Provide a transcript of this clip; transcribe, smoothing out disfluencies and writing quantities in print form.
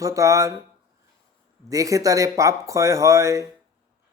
তার, দেখে তারে পাপ ক্ষয় হয়।